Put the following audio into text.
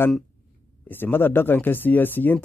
Isimada dhaqanka, siyaasiyiinta.